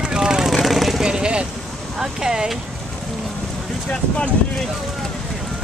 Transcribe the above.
Oh, they get hit. Okay. You got fun, Judy.